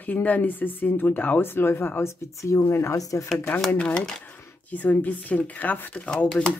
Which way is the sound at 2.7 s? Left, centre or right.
Left.